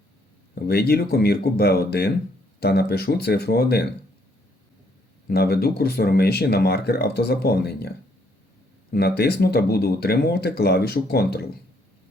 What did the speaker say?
Виділю комірку B1 та напишу цифру 1. Наведу курсор миші на маркер автозаповнення. Натисну та буду утримувати клавішу Ctrl.